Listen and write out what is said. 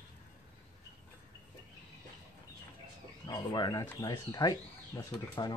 All the wire nuts are nice and tight. That's what the final.